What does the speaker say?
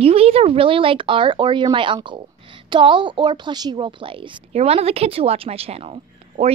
You either really like art or you're my uncle. Doll or plushie roleplays. You're one of the kids who watch my channel. Or